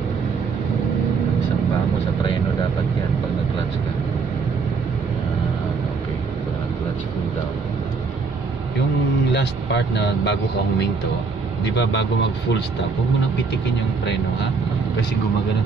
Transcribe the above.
Isang paa mo sa preno dapat yan pag nag-clutch ka. Okay. Clutch full down. Yung last part na bago ka huminto, di ba bago mag full stop, huwag mo nang pitikin yung preno ha? Kasi gumagano.